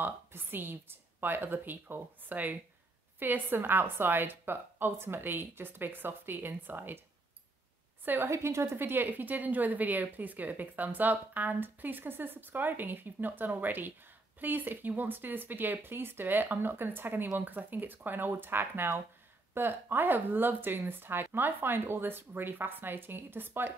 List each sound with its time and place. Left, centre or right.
0.0 s a woman's voice: right
8.0 s a woman's voice: right
8.3 s a woman's voice: right